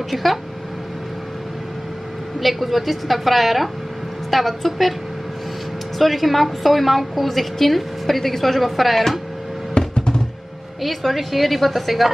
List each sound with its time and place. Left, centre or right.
0.1 s a woman's voice: centre
2.4 s a woman's voice: centre
5.9 s a woman's voice: centre
9.8 s music: left
10.8 s a woman's voice: centre